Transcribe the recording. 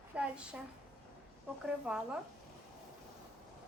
Далі покривало.